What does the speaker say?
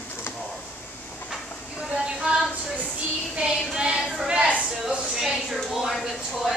From harm. You have come to a sea-famed land for rest, O stranger worn with toil.